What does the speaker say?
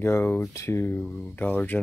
Go to Dollar General.